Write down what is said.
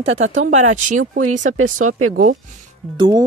Tá tão baratinho, por isso a pessoa pegou duas.